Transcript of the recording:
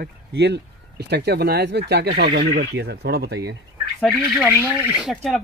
ये स्ट्रक्चर बनाया है, इसमें क्या क्या सावधानी बरती है सर, थोड़ा बताइए। सर ये जो हमने स्ट्रक्चर।